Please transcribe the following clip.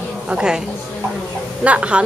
OK，那好。